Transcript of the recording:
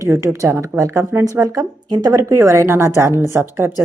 YouTube ఛానల్కి welcome friends, welcome. ఇంతవరకు ఎవరైనా నా ఛానల్ని సబ్స్క్రైబ్